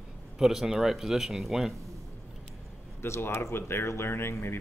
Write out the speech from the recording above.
Put us in the right position to win. Does a lot of what they're learning maybe